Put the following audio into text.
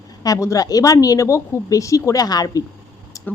হ্যাঁ বন্ধুরা, এবার নিয়ে নেবো খুব বেশি করে হারপিক।